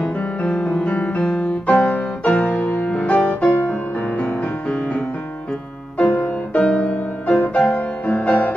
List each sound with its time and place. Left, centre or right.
0.0 s music: centre
6.6 s music: centre